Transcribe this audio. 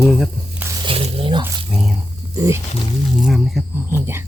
นี่ครับ เลยเนาะ แม่น เอ้ย งามเลยครับ นี่จ้ะ